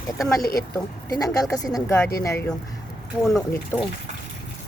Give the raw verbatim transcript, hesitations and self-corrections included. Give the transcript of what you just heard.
Ito maliit to. Tinanggal kasi ng gardener yung puno nito.